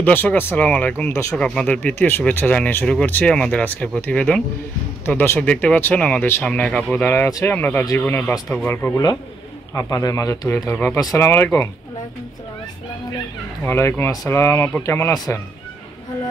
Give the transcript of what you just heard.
দর্শক আসসালামু আলাইকুম। দর্শক আপনাদের প্রীতি ও শুভেচ্ছা জানিয়ে শুরু করছি আমাদের আজকের প্রতিবেদন। তো দর্শক দেখতে পাচ্ছেন আমাদের সামনে এক আপু দাঁড়ায় আছে, আমরা তার জীবনের বাস্তব গল্পগুলো আপনাদের মাঝে তুলে ধরবো। আপু আসসালামু আলাইকুম। ওয়ালাইকুম আসসালাম। আসসালামু আলাইকুম। ওয়ালাইকুম আসসালাম। আপু কেমন আছেন? ভালো।